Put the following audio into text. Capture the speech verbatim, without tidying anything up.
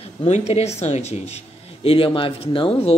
Muito interessante, gente. Ele é uma ave que não voa.